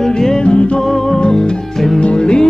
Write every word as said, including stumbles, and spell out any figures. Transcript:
Viento, remolino.